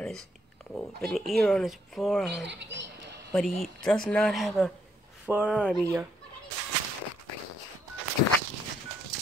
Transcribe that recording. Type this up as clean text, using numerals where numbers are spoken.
With an ear on his forearm, but he does not have a forearm ear.